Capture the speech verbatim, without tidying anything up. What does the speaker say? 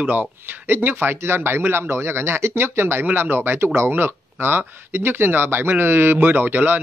Độ, ít nhất phải trên bảy mươi lăm độ nha cả nhà, ít nhất trên bảy mươi lăm độ, bảy mươi độ cũng được. Đó, ít nhất trên bảy mươi độ trở lên.